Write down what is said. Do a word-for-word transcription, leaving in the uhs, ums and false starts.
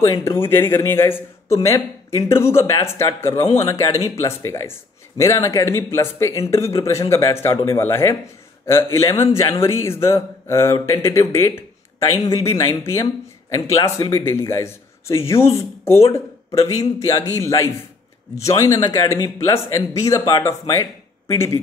Interview की तैयारी करनी है गाइस, तो मैं इंटरव्यू का बैच स्टार्ट कर रहा हूं अनअकैडमी प्लस पे गाइस। मेरा अनअकैडमी प्लस पे इंटरव्यू प्रिपरेशन का बैच स्टार्ट होने वाला है। Eleven January is the tentative date, time will be nine P M and class will be daily guys. So use code Praveen Tyagi live, join Unacademy Plus and be the part of my P D P.